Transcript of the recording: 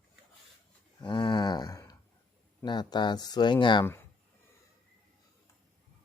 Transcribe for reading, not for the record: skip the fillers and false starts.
หน้าตาสวยงาม